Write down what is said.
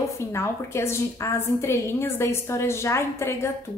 O final, porque as entrelinhas da história já entrega tudo.